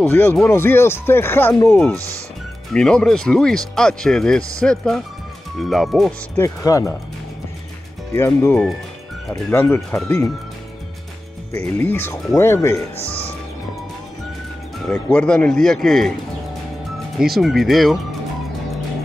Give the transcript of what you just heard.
Buenos días, buenos días, tejanos. Mi nombre es Luis HDZ, la voz tejana. Y ando arreglando el jardín. ¡Feliz jueves! ¿Recuerdan el día que hice un video?